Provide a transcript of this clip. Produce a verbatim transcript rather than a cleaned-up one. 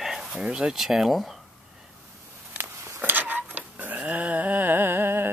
There's a channel. Right.